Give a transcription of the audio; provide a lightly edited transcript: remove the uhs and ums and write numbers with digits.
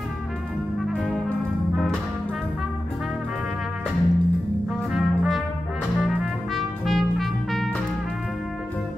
(no speech)